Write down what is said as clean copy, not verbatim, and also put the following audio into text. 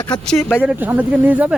দেখাচ্ছি, ভাইজান একটু সামনের দিকে নিয়ে যাবেন।